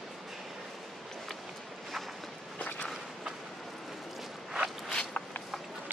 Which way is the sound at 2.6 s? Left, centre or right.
Left.